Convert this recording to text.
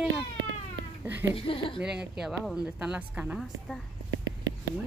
Miren aquí abajo donde están las canastas.